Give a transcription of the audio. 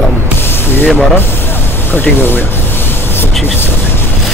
तो ये हमारा कटिंग हो गया कुछ इस तरह से।